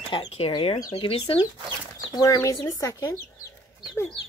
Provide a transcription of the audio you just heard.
Cat carrier. I'll give you some wormies in a second. Come in.